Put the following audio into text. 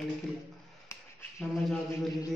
ಮಾಡಲಿಕ್ಕಿಲ್ಲ. ನಮ್ಮ ಜಾಗದಲ್ಲಿ.